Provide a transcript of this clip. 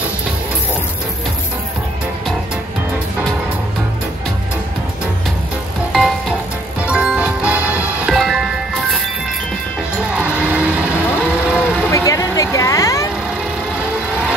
Oh, can we get it again?